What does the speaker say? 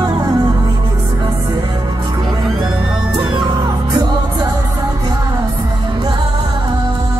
耳をすませ聞こえるだろう。答え探せ。